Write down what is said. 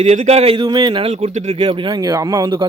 இது எதுக்காக இதுவுமே நிழல் கொடுத்துட்டு இருக்கு அப்படின்னா, இங்கே அம்மா வந்து உட்காந்து.